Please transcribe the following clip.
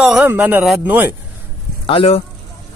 Mana родной. Alo.